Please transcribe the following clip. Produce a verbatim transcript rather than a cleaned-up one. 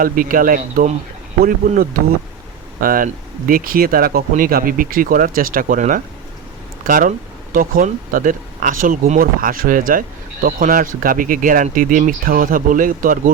বিকাল একদম পরিপূর্ণ দুধ দেখিয়ে তারা কখনোই গাভী বিক্রি করার চেষ্টা করে না, কারণ তখন তাদের আসল গোমর ফাঁস হয়ে যায়। তখন আর গাভীকে গ্যারান্টি দিয়ে মিথ্যা কথা বলে তো আর গরু।